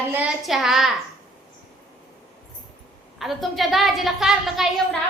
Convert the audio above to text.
चहा. आता तुमच्या दाजीला कारलं काय एवढं.